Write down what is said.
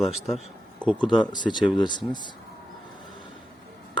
Arkadaşlar, koku da seçebilirsiniz.